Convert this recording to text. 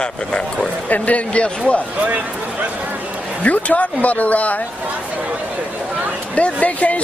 Happen that quick. And then guess what? You talking about a riot. They can't.